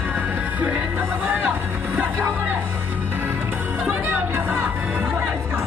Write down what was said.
無限の心よ咲き誇れ。それでは皆様、またいつか。